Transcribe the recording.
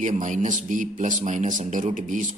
Minus b plus minus under root b।